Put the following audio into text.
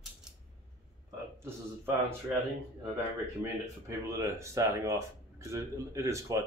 But this is advanced routing, and I don't recommend it for people that are starting off because it is quite